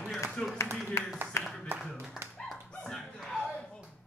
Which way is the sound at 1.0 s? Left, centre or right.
Left.